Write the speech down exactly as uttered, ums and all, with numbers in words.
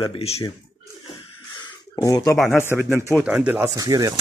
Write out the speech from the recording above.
بإشي. وطبعا هسه بدنا نفوت عند العصافير يا.